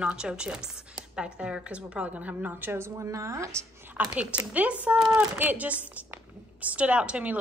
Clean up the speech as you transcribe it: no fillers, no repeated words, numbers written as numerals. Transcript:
Nacho chips back there because we're probably gonna have nachos one night. I picked this up. It just stood out to me.